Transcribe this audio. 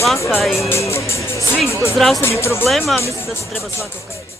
Raka i svih zdravstvenih problema, mislim da se treba svako kretati.